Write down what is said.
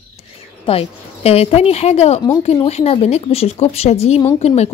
طيب تاني حاجة، ممكن وإحنا بنكبش الكبشة دي ممكن ما يكون.